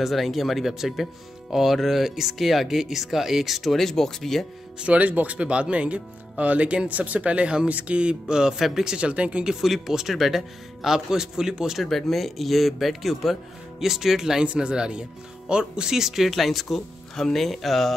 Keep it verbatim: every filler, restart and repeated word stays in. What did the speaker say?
नज़र आएंगी हमारी वेबसाइट पे। और इसके आगे इसका एक स्टोरेज बॉक्स भी है, स्टोरेज बॉक्स पे बाद में आएंगे, लेकिन सबसे पहले हम इसकी फैब्रिक से चलते हैं क्योंकि fully posted bed है। आपको इस fully posted bed में ये बेड के ऊपर ये स्ट्रेट लाइंस नज़र आ रही हैं और उसी स्ट्रेट लाइंस को हमने।